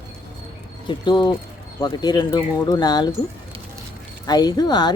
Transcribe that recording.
చుట్టూ 1 2 3 4 5 6.